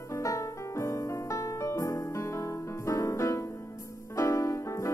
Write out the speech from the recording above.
(no speech)